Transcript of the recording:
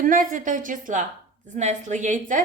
17 числа знесли яйце.